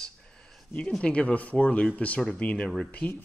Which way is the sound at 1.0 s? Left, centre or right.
Centre.